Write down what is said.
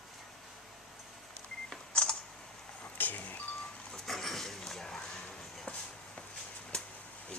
โอเค โอเค ก็จะมียา มียา